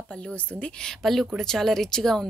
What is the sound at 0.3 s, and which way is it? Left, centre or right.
Speech, left.